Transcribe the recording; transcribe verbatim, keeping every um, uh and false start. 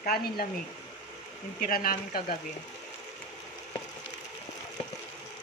Kanin lamig. Yung tira namin kagabi.